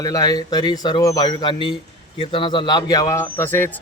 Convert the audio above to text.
आलेला आहे. तरी सर्व भाविकांनी कीर्तनाचा लाभ घ्यावा. तसेच.